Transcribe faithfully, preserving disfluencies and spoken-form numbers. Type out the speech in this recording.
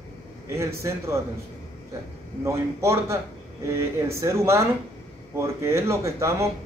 Es el centro de atención. O sea, nos importa eh, el ser humano porque es lo que estamos.